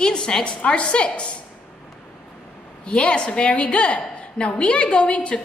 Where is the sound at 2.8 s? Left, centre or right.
Left.